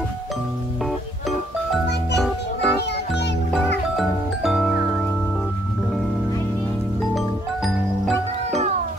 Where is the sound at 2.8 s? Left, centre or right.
Left.